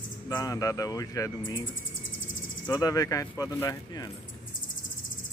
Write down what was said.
Dar uma andada hoje, já é domingo. Toda vez que a gente pode andar, a gente anda.